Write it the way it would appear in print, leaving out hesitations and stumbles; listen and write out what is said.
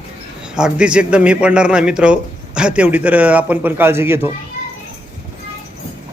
अगदीच एकदम हे पडणार नाही मित्र, तेवढी तर आपण पण काळजी घेतो.